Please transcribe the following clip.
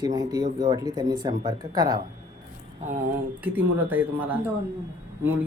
माहिती योग्य वाटली त्यांनी संपर्क करावा. किती मुलं ताई तुम्हाला? दोन मुलं. मुलगी.